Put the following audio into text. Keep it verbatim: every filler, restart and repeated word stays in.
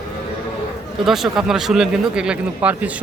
তো দর্শক, আপনারা শুনলেন কিন্তু এগুলা কিন্তু পার পিস।